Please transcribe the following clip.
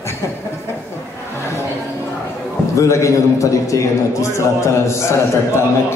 Vőlegény urunk pedig téged nagy tisztelettel és szeretettel meg.